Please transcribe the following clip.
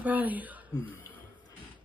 Proud of you.